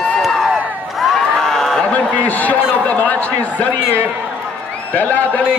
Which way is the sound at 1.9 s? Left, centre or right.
Left.